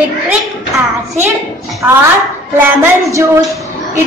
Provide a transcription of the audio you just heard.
Citric acid or lemon juice.